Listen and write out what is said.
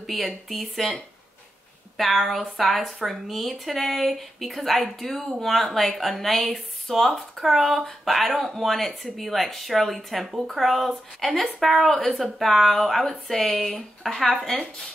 Be a decent barrel size for me today because I do want like a nice soft curl, but I don't want it to be like Shirley Temple curls. And this barrel is about, I would say, a half inch.